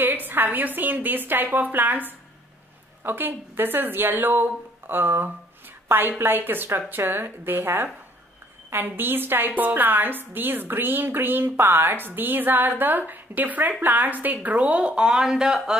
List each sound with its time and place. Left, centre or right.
0.0 s a woman's voice: right
14.6 s speech: centre